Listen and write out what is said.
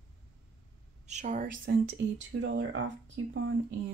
Shar sent a $2 off coupon and